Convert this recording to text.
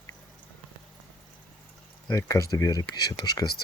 Jak każdy wie, rybki się troszkę